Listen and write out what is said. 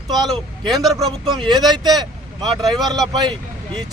కేంద్ర ప్రభుత్వం ఏదైతే మా డ్రైవర్లపై ఈ